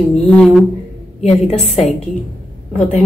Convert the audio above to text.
Filminho e a vida segue. Vou terminar.